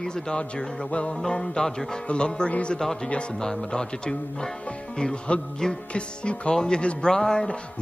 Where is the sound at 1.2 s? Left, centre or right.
Centre.